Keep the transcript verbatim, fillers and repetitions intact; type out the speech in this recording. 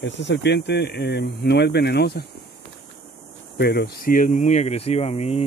Esta serpiente eh, no es venenosa, pero sí es muy agresiva. A mí.